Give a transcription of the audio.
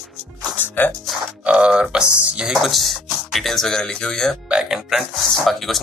कुछ है। और बस यही कुछ डिटेल्स वगैरह लिखी हुई है, back and front, बाकी कुछ।